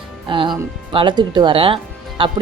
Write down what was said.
வளர்த்துக்கிட்டு வரேன். அப்படி.